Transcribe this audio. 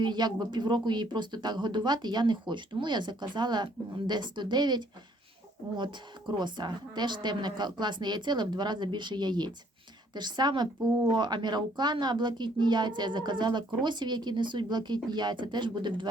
Якби півроку її просто так годувати я не хочу. Тому я заказала D109, от, кроса. Теж темне класне яйце, але в два рази більше яєць. Те ж саме по Амераукана блакитні яйця. Я заказала кросів, які несуть блакитні яйця, теж буде в два